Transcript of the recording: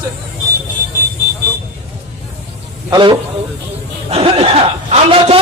Hello, আমরা।